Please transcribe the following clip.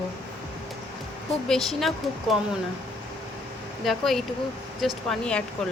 খুব বেশি না, খুব কমও না। দেখো এইটুকু জাস্ট পানি অ্যাড করলাম।